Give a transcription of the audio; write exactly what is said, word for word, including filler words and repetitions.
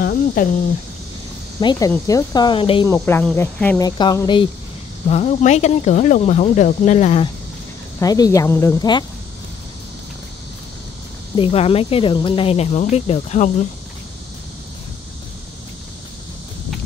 Hổm tuần mấy tuần trước có đi một lần rồi, hai mẹ con đi mở mấy cánh cửa luôn mà không được, nên là phải đi vòng đường khác. Đi qua mấy cái đường bên đây nè, không biết được không nữa.